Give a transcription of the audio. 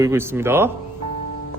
보이고 있습니다.